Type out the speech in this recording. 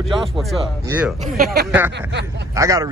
Josh, what's up? Yeah. I got to.